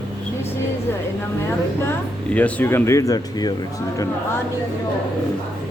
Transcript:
This is in America. Yes, you can read that here. It's written. New York.